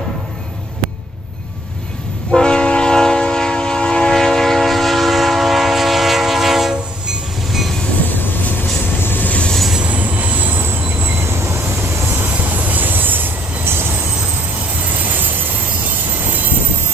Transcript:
(no speech)